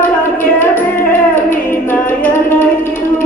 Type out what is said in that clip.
ಬೇವಿನ ಎಲೆ.